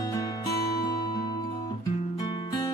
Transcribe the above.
(no speech)